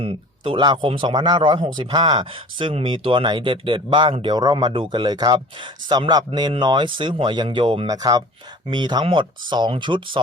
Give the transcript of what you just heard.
1 ตุลาคม 2565 ซึ่งมีตัวไหนเด็ดๆบ้างเดี๋ยวเรามาดูกันเลยครับสำหรับเณรน้อยซื้อหวยยังโยมนะครับ มีทั้งหมด 2 ชุด